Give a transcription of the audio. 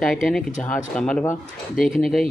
Titanic जहाज का मलबा देखने गई।